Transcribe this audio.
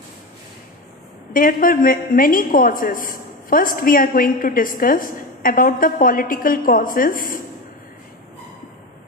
There were many causes. First, we are going to discuss about the political causes.